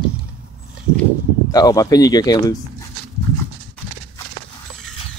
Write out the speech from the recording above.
Uh-oh, my pinion gear came loose.